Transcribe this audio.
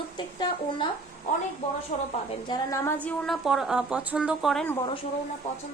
প্রত্যেকটা ওনা অনেক বড় সড়ো পাবেন। যারা নামাজি ওনা পছন্দ করেন, বড় সড়ো ওনা পছন্দ।